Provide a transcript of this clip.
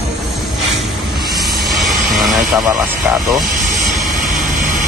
Não estava lascado.